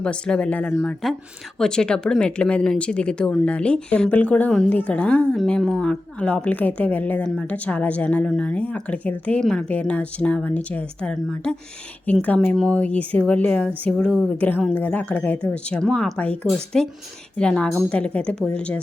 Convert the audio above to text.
బస్సులో వెళ్ళాలన్నమాట. వచ్చేటప్పుడు మెట్ల మీద నుంచి దిగుతూ ఉండాలి. టెంపుల్ కూడా ఉంది ఇక్కడ. మేము లోపలికి అయితే వెళ్ళలేదన్నమాట, చాలా జనాలు ఉన్నాయి. అక్కడికి వెళ్తే మన పేరున అర్చన అవన్నీ చేస్తారనమాట. ఇంకా మేము ఈ శివుడు విగ్రహం ఉంది కదా, అక్కడికైతే వచ్చాము. ఆ పైకి వస్తే ఇలా నాగమ్మ తల్లికి అయితే పూజలు చేస్తారు.